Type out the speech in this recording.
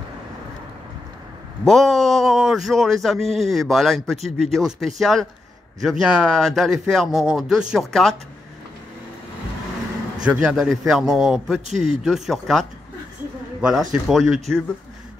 Bonjour les amis, bah là une petite vidéo spéciale. Je viens d'aller faire mon 2 sur 4. Je viens d'aller faire mon petit 2 sur 4. Voilà, c'est pour YouTube.